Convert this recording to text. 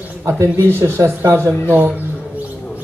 А тим більше ще, скажімо, ну,